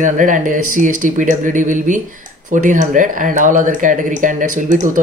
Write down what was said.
And SC, ST, PWD will be 1400 and all other category candidates will be 2000.